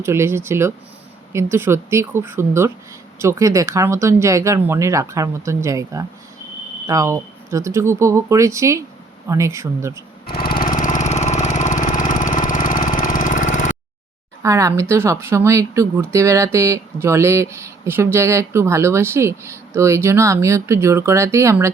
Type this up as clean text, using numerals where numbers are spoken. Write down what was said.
চলে এসেছিলো। কিন্তু সত্যিই খুব সুন্দর, চোখে দেখার মতন জায়গা আর মনে রাখার মতন জায়গা। তাও যতটুকু উপভোগ করেছি অনেক সুন্দর। আর আমি তো সবসময় একটু ঘুরতে বেড়াতে, জলে এসব জায়গায় একটু ভালোবাসি, তো এই জন্য আমিও একটু জোর করাতেই আমরা।